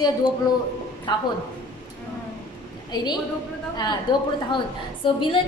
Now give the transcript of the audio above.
20 tahun. Ini Oh, 20 tahun. 20 tahun. So bila